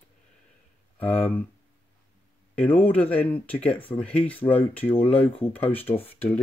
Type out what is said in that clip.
In order then to get from Heathrow to your local post office